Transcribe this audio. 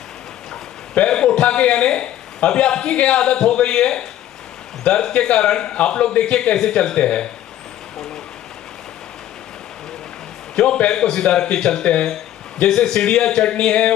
पैर को उठा के, यानी अभी आपकी क्या आदत हो गई है दर्द के कारण, आप लोग देखिए कैसे चलते हैं, क्यों पैर को सीधा रख के चलते हैं? जैसे सीढ़ियां चढ़नी है।